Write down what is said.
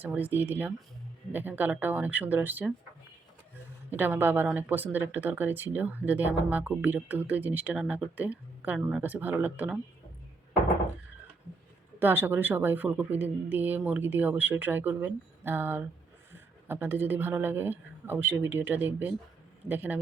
কাঁচামরিচ দিয়ে দিলাম। দেখেন কালারটাও অনেক সুন্দর আসছে। এটা আমার বাবার অনেক পছন্দের একটা তরকারি ছিল। যদি আমার মা খুব বিরক্ত হতো এই জিনিসটা রান্না করতে, কারণ ওনার কাছে ভালো লাগতো না। তো আশা করি সবাই ফুলকপি দিয়ে মুরগি দিয়ে অবশ্যই ট্রাই করবেন। আর আপনাদের যদি ভালো লাগে অবশ্যই ভিডিওটা দেখবেন। দেখেন আমি।